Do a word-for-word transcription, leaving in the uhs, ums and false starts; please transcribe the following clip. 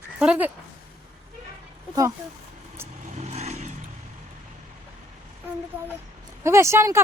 തൊടരുത്. കേട്ടോ. അത് വിഷമാണ് എനിക്ക്.